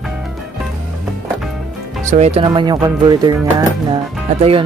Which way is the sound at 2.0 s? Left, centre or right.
Centre.